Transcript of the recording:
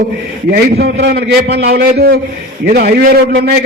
ఈ 5 సంవత్సరాలు మనకి ఏ పనులు అవ్వలేదు, ఏదో హైవే రోడ్లు ఉన్నాయి.